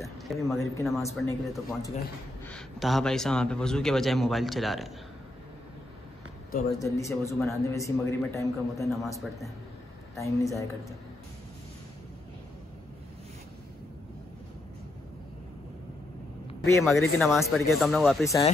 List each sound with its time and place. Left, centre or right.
0.0 s a man's voice: centre
6.8 s a man's voice: centre
16.4 s a man's voice: centre
18.2 s a man's voice: centre